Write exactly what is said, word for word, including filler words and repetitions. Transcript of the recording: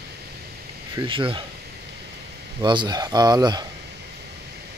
Fische, Wasser, Aale.